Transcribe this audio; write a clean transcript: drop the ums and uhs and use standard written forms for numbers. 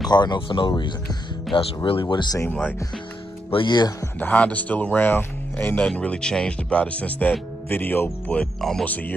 Car note for no reason. That's really what it seemed like. But yeah, the Honda's still around. Ain't nothing really changed about it since that video, but almost a year.